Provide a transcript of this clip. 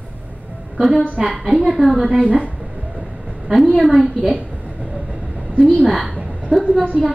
ご乗車ありがとうございます。萩山行きです。次は一橋学。